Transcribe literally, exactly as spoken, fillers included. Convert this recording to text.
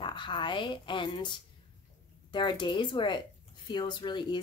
That high, and there are days where it feels really easy.